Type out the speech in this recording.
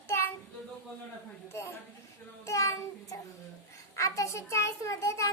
त्यांचं 1840 मध्ये.